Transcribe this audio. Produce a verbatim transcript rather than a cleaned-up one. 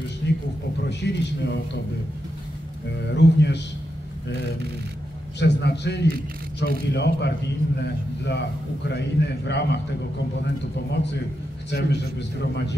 Sojuszników poprosiliśmy o to, by również przeznaczyli czołgi Leopard i inne dla Ukrainy w ramach tego komponentu pomocy. Chcemy, żeby zgromadzili.